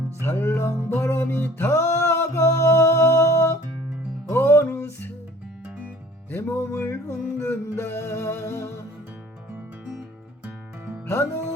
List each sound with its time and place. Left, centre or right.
0.2 s music: left
6.3 s music: left